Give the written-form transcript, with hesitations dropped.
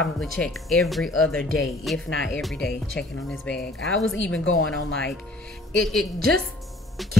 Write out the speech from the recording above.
Probably check every other day, if not every day, checking on this bag. I was even going on like, it just